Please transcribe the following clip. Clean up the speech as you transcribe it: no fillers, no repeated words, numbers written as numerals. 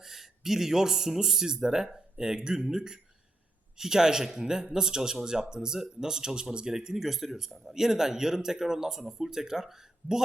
Biliyorsunuz sizlere günlük hikaye şeklinde nasıl çalışmanızı yaptığınızı, nasıl çalışmanız gerektiğini gösteriyoruz kankalar. Yeniden yarım tekrar, ondan sonra full tekrar. Bu